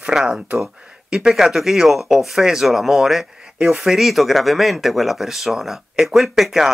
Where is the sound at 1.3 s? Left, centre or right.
Centre.